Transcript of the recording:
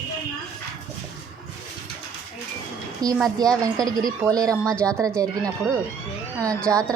ఈ మధ్య వెంకటగిరి పోలేరమ్మ జాతర జరిగినప్పుడు జాతర.